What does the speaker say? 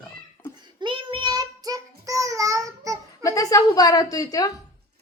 मी मग तसा उभा राहतोय तो.